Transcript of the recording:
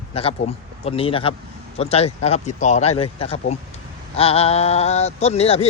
นะครับผมต้นนี้นะครับสนใจนะครับติดต่อได้เลยนะครับผม ต้นนี้นะพี่